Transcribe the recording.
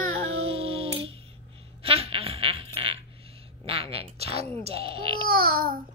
하하하하. 나는 천재. 우와.